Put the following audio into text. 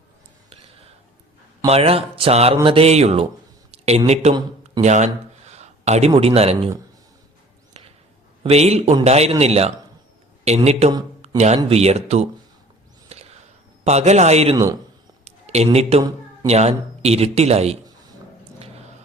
മഴ ചാറുന്നതേയുള്ളൂ, എന്നിട്ടും ഞാൻ അടിമുടി നനഞ്ഞു. വെയിൽ ഉണ്ടായിരുന്നില്ല, എന്നിട്ടും ഞാൻ വിയർത്തു. പകലായിരുന്നു, എന്നിട്ടും ഞാൻ ഇരുട്ടിലായി.